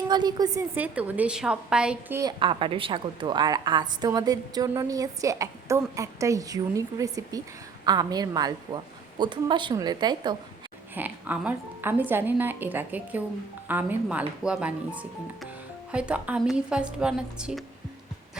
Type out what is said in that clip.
Bengali কুজিনসে তোমাদের সবাইকে আবারও স্বাগত। আর আজ তোমাদের জন্য নিয়ে এসেছি একদম একটা ইউনিক রেসিপি, আমের মালপোয়া। প্রথমবার শুনলে তাই তো? হ্যাঁ, আমি জানি না এর আগে কেউ আমের মালপোয়া বানিয়েছে কিনা, হয়তো আমিই ফার্স্ট বানাচ্ছি।